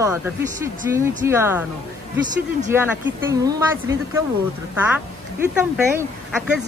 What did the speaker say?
Moda, vestidinho indiano. Vestido indiano aqui tem um mais lindo que o outro, tá? E também aqueles